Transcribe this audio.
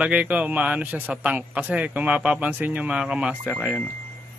Lagay ko, umaano siya sa tank. Kasi kung mapapansin nyo mga kamaster, ayun.